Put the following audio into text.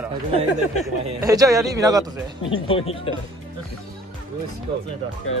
100万円だよ、100万円。え、じゃあやる意味なかったぜ。貧乏に来た。よし、こう。